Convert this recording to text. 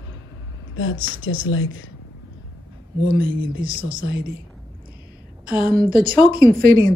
That's just like women in this society. The choking feeling.